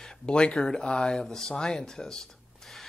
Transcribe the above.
Blinkered eye of the scientist.